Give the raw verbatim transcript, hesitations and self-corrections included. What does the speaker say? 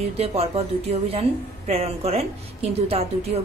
বিরুদ্ধে পরপর দুটি অভিযান প্রেরণ করেন, কিন্তু তার দুটি।